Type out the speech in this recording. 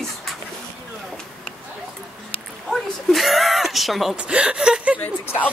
Oh, die is... Charmant. Ik sta.